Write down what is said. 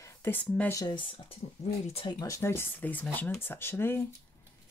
This measures, I didn't really take much notice of these measurements actually.